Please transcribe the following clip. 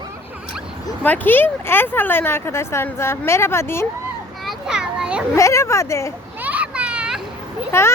Bakayım, el sallayın arkadaşlarınıza. Merhaba deyin. Merhaba de. Merhaba. Tamam.